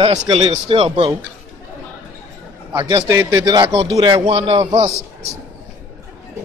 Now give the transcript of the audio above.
Escalator still broke. I guess they're not gonna do that one of us.